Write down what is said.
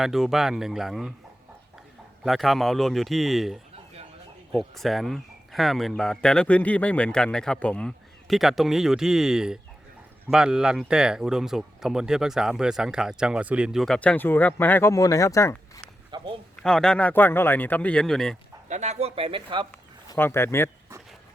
มาดูบ้านหนึ่งหลัง ราคาเหมารวมอยู่ที่ 650,000 บาท แต่ละพื้นที่ไม่เหมือนกันนะครับผม พิกัดตรงนี้อยู่ที่บ้านลันแต้อุดมสุขตำบลเทพรักษาอำเภอสังขะจังหวัดสุรินทร์อยู่กับช่างชูครับ มาให้ข้อมูลหน่อยครับช่าง ครับผม อ้าวด้านหน้ากว้างเท่าไหร่นี่ทำที่เห็นอยู่นี่ ด้านหน้ากว้าง8เมตรครับ กว้าง 8 เมตร